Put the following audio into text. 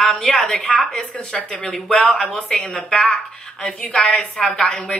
Yeah, the cap is constructed really well. I will say in the back, if you guys have gotten wigs